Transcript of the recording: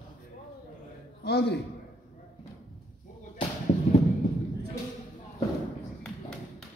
Andrei.